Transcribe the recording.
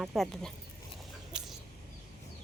పెద్దది.